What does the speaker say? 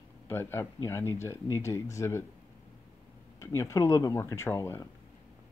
But I need to exhibit, put a little bit more control in it.